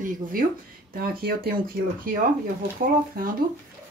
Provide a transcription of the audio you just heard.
Trigo, viu? Então, aqui eu tenho 1 quilo aqui, ó, e eu vou colocando.